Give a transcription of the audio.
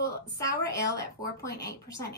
Sour Ale at 4.8%